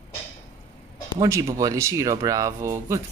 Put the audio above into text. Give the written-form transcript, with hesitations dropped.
Mur ġibu bolli Shiro, bravo, good.